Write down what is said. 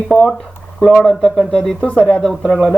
Pot, Cloud ಅಂತಕ್ಕಂಥದ್ದಿತ್ತು. ಸರಿಯಾದ ಉತ್ತರಗಳನ್ನು.